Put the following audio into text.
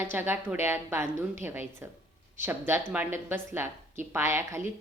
गाठोड्यात बांधून ठेवायचं. शब्दात मांडत बसला की पायाखाली.